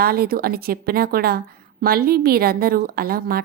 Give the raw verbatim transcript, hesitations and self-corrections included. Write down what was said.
రాలేదు అని చెప్పినా కూడా మళ్ళీ మీరందరూ అలా.